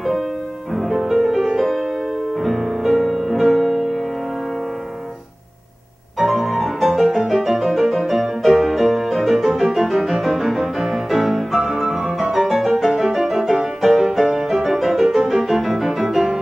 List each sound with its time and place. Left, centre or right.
0.7 s music: centre
6.1 s music: centre